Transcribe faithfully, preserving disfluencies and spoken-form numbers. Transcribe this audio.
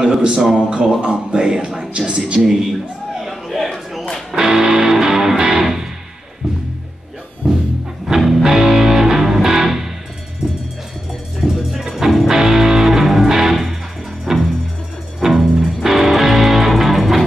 Hooker song called I'm Bad Like Jesse James.